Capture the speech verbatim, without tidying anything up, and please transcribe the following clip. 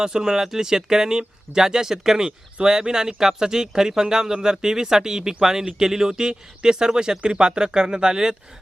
महसूल मंडळातील शेतकऱ्यांनी, ज्या ज्या शेतकऱ्यांनी सोयाबीन आणि कापसाची खरीप हंगाम दोन हजार तेवीससाठी ई पीक पाहणी केलेली होती, ते सर्व शेतकरी पात्र करण्यात आलेले आहेत.